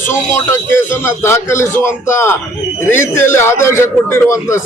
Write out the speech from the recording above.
Suo motu ಕೇಸನ್ನ ದಾಖಲಿಸುವಂತ ರೀತಿಯಲ್ಲಿ ಆದೇಶ ಕೊಟ್ಟಿರುವಂತ.